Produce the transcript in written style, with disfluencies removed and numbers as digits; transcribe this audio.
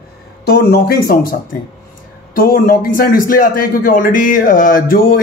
तो knocking sounds आते हैं। तो नॉकिंग साउंड इसलिए आते हैं क्योंकि ऑलरेडी जो